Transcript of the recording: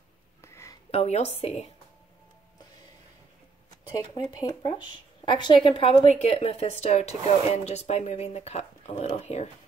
Oh, you'll see. Take my paintbrush. Actually, I can probably get Mephisto to go in just by moving the cup a little here.